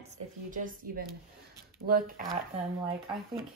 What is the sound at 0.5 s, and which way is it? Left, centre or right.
A woman's voice, right.